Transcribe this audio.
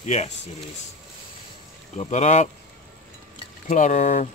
Yes, it is. Grab that up. Platter.